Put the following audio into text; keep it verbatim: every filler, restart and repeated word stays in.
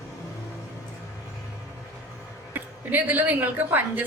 പിന്നെ ഇതിൽ നിങ്ങൾക്ക് പഞ്ച